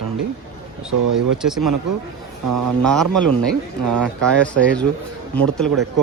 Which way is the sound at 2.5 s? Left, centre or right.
Right.